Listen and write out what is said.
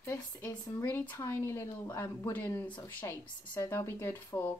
This is some really tiny little wooden sort of shapes, so they'll be good for